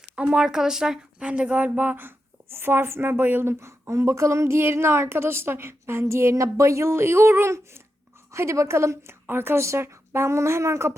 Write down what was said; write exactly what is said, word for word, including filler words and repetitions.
Ama arkadaşlar, ben de galiba parfüme bayıldım. Ama bakalım diğerine arkadaşlar. Ben diğerine bayılıyorum. Hadi bakalım arkadaşlar, ben bunu hemen kapat.